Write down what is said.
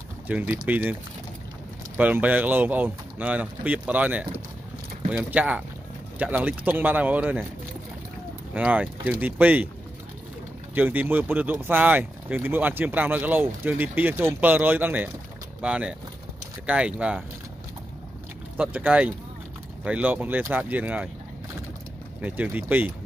ជើងទី2នេះ7 800គីឡូបងប្អូនហ្នឹងហើយពីបបណ្ដោយនេះខ្ញុំចាក់ឡើងលិចខ្ទង់បាត់ហើយបងប្អូននេះហ្នឹងហើយជើងទី2ជើងទី1ពុទ្ធទុភាសាហើយជើងទី1បានជាង500គីឡូជើងទី2ចូល700ហ្នឹងនេះបាទនេះចកែងបាទសុតចកែងត្រីលោកបង្លេសាបយើងហ្នឹងហើយនេះជើងទី2។